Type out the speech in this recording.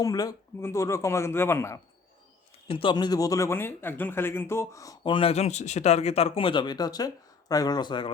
কমলে কিন্তু ওটা কমা কিন্তু ব্যাপার না, কিন্তু আপনি যদি বোতলে পানি একজন খেলে কিন্তু অন্য একজন সেটা আর কি তার কমে যাবে, এটা হচ্ছে রাইভালরাস হয়ে গেল।